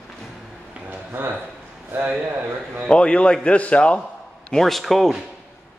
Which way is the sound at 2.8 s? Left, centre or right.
Centre.